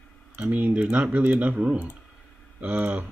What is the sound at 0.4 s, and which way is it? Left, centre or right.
Speech, right.